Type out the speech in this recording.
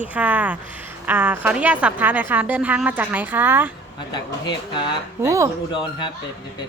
ค่ะ ขออนุญาตสอบถามหน่อยค่ะ เดินทางมาจากไหนคะ มาจากกรุงเทพครับ โอ้ แต่คนอุดรครับเป็น